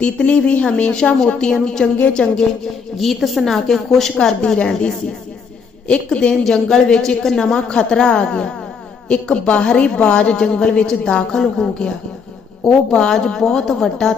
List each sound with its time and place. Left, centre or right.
0.0 s a woman's voice: centre
3.0 s a woman's voice: centre
4.4 s a woman's voice: centre
6.4 s a woman's voice: centre